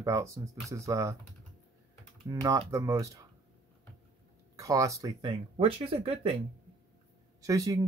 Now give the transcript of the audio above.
About, since this is not the most costly thing, which is a good thing. So you can